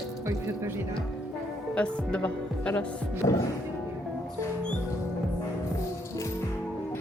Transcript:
Ой, подожди, давай. Раз, два, раз, два.